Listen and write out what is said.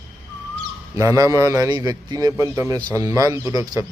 નાનામાં નાની વ્યક્તિને પણ તમે સન્માનપૂર્વક.